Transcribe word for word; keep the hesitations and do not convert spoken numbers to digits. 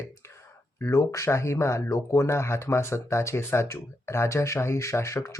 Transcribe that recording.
લોકશાહીમાં લોકોના હાથમાં સત્તા છે, સાચું. રાજાશાહી શાસક.